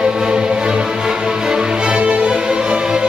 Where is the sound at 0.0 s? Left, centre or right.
Centre.